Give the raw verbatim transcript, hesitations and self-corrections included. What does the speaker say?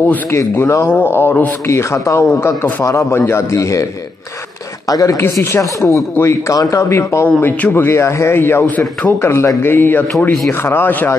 उसके गुनाहों और उसकी ख़ताओं का कफ़ारा बन जाती है। अगर किसी शख्स को कोई कांटा भी पाँव में चुभ गया है या उसे ठोकर लग गई या थोड़ी सी खराश आ।